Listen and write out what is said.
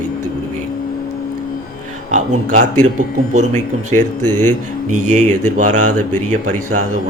வைத்து விடுவேன். உன் காத்திருப்புக்கும் பொறுமைக்கும் சேர்த்து நீயே எதிர்பாராத பெரிய பரிசாக.